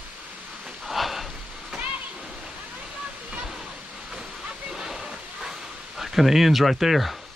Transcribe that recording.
Kind of ends right there.